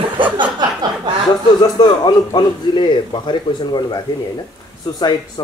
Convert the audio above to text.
जस्तो अनुपजीले भर्खरै क्वेसन गर्नुभएको थियो नि होइन, सुसाइड।